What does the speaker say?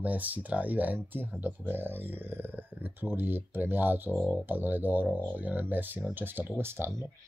Messi tra i 20, dopo che il pluripremiato pallone d'oro Lionel Messi non c'è stato quest'anno.